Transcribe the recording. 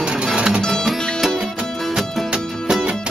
(no speech)